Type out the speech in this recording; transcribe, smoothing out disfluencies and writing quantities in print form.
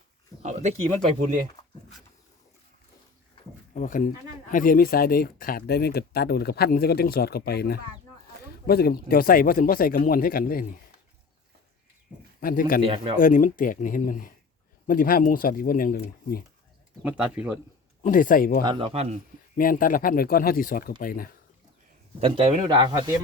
เอาตะกี้มันไปพุ่นดิ เอาว่าคันถ้าเทียมีสายได้ขาดได้นี่ก็ตัดออกแล้วก็พันมันก็จังสอดเข้าไปนะ บ่สิเดี๋ยวใส่บ่ซั่นบ่ใส่ก็ม้วนให้กันเลยนี่ พันให้กัน มันแตกแล้ว เออนี่มันแตกนี่เห็นมันนี่ มันสิพาหมูสอดอีกบ่หยังเด้อนี่ มันตัดผีรถ มันได้ใส่บ่ ตัดละพัน แม่นตัดละพันไว้ก่อนเฮาสิสอดเข้าไปนะ กันใจไม่รู้ด่าเขาเต็ม